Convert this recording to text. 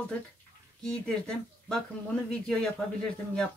Aldık, giydirdim. Bakın bunu video yapabilirdim, yap.